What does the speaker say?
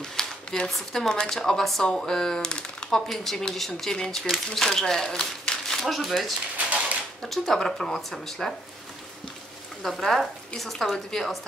Więc w tym momencie oba są po 5,99, więc myślę, że może być. Znaczy dobra promocja, myślę. Dobra, i zostały dwie ostatnie.